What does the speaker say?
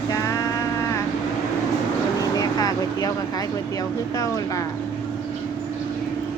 จ้า วันนี้แม่ค้าก๋วยเตี๋ยวก็ขายก๋วยเตี๋ยวคือเก่าล่ะ